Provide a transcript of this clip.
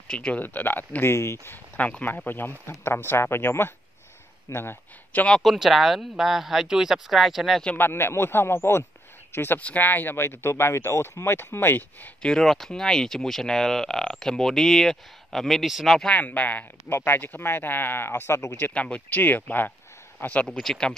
ចូលទៅដាក់លីថ្នាំខ្មែររបស់ខ្ញុំថ្នាំត្រាំស្រារបស់ខ្ញុំហ្នឹងហើយ។ ចង់អរគុណច្រើនបាទហើយជួយ Subscribe Channel ខ្ញុំបាទអ្នកមួយផងបងប្អូនជួយ Subscribe ដើម្បីទទួលបានវីដេអូថ្មីថ្មីជារៀងរាល់ថ្ងៃជាមួយ Channel Cambodia Medicinal Plant បាទបកប្រែជាខ្មែរថាឱសថរុក្ខជាតិកម្ពុជាបាទឱសថរុក្ខជាតិកម្ពុជា។